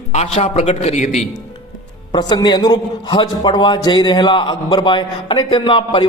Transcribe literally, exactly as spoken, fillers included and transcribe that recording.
આશા પ્રગટ કરી હતી. પ્રસંગને અનુરૂપ હજ પડવા જઈ રહેલા અકબરભાઈ અને તેમના પરિવાર.